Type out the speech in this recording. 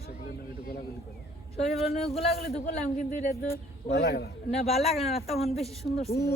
গোলাগুলি তো করলাম, কিন্তু এটা তো ভালো লাগে না। না, ভালো লাগে না, তখন বেশি সুন্দর ছিল।